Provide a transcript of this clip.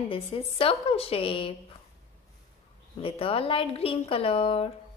This is circle shape with a light green color.